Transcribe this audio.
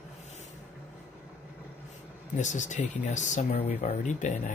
This is taking us somewhere we've already been,